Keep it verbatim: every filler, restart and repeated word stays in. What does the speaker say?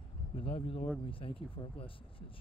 We love you, Lord, and we thank you for our blessings.